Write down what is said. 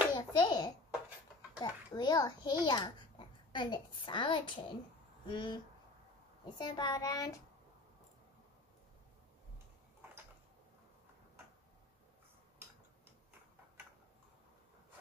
Here, but we are here, and it's our turn. It's about that.